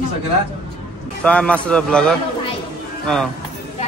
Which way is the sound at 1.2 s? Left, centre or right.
Centre.